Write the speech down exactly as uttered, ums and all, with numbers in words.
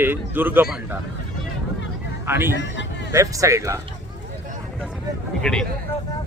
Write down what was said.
दुर्ग भंडार आणि लेफ्ट साईडला इकडे.